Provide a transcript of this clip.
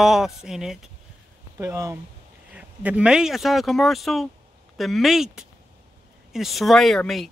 Sauce in it. But the meat, I saw a commercial. The meat is rare meat.